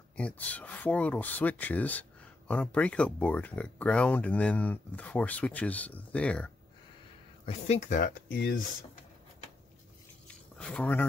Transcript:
It's four little switches on a breakout board. Got ground and then the four switches there. I think that is for an